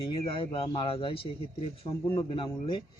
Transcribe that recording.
ভেঙে যায় বা মারা যায়, সেই ক্ষেত্রে সম্পূর্ণ বিনামূল্যে।